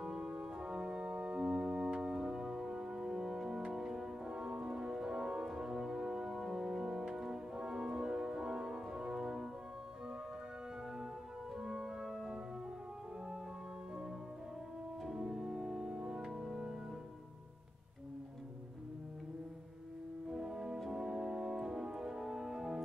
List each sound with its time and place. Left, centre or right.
0.0 s organ: centre
8.9 s music: centre
11.6 s organ: centre
15.2 s organ: centre
20.2 s music: centre
20.9 s organ: centre